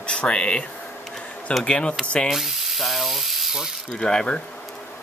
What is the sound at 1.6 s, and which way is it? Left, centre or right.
Speech, centre.